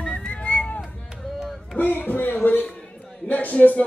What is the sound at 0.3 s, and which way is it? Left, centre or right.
Music, left.